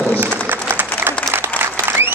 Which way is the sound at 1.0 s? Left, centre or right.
Right.